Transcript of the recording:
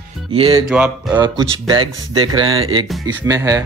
ये जो आप कुछ बैग्स देख रहे हैं, एक इसमें है।